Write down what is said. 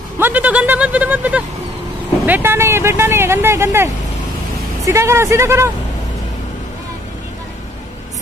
मत बैठो, गंदा मत बैठो, मत बैठो। बैठना नहीं है, बैठना नहीं है, गंदा है, गंदा है। सीधा करो, सीधा करो।